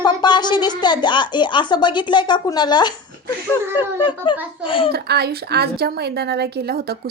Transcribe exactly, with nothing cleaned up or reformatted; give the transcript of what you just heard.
पप्पा असे दिसतात. आ- हे असं बघितलंय का कुणाला? हरवलं पप्पा, सॉरी. तर आयुष आज ज्या मैदानाला गेला होता.